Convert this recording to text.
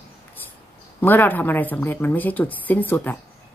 เมื่อเราทำอะไรสำเร็จมันไม่ใช่จุดสิ้นสุดอะ